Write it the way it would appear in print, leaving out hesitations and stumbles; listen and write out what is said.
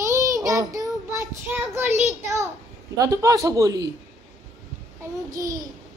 नहीं, दादू बादशाह गोली तो। दादू बादशाह गोली? हाँ जी।